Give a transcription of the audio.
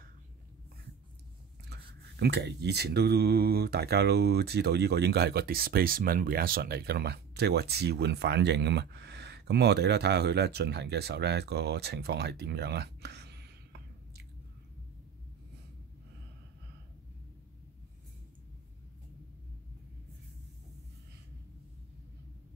咁其實以前都大家都知道呢個應該係個 displacement reaction 嚟㗎啦嘛，即係話置換反應啊嘛。咁我哋咧睇下佢咧進行嘅時候咧個情況係點樣啊？